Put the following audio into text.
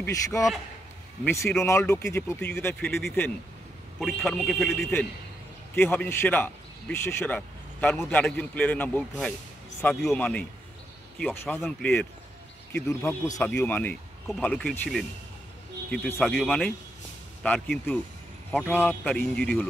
বিশ্বকাপ মেসি রোনাল্ডোকে যে প্রতিযোগিতায় ফেলে দিতেন, পরীক্ষার মুখে ফেলে দিতেন, কে হবেন সেরা, বিশ্বের সেরা, তার মধ্যে আরেকজন প্লেয়ারের নাম বলতে হয় সাদিও মানে। কি অসাধারণ প্লেয়ার, কি দুর্ভাগ্য সাদিও মানে, খুব ভালো খেলছিলেন, কিন্তু সাদিও মানে তার কিন্তু হঠাৎ তার ইঞ্জুরি হলো।